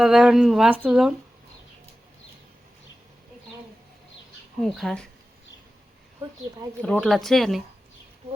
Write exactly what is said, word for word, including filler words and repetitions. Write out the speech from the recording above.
વાંચતું જાઉં. હું ખાસ રોટલા છે ને.